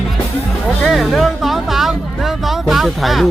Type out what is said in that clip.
โอเคหนึ่งสองสามหนึ่งสองสาม คนจะถ่ายรูป